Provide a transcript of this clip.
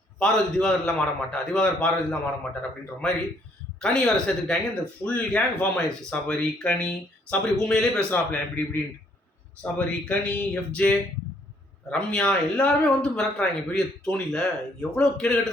பார்வதி திவாகர் இல்லாமல் ஆட மாட்டா, திவாகர் பார்வதி இல்லாமல் ஆட மாட்டார் அப்படின்ற மாதிரி கனி வேறு சேர்த்துக்கிட்டாங்க. இந்த full gang form ஆயிடுச்சு. சபரி, கனி, சபரி உண்மையிலே பேசுகிறாப்ல இப்படி இப்படின்ட்டு. சபரி, கனி, எஃப்ஜே, ரம்யா எல்லாருமே வந்து மிரட்டுறாங்க பெரிய தோணியில். எவ்வளோ கேடு.